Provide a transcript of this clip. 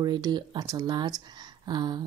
Already at alert.